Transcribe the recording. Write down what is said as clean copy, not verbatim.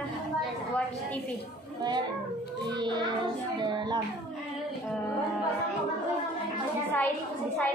Watch TV. Where is the lamp? Beside.